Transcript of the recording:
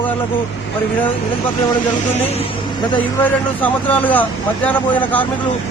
గారులకు మరి వినతి పత్రం ఇవ్వడం జరుగుతుంది. గత 22 సంవత్సరాలుగా మధ్యాహ్న భోజన కార్మికులు.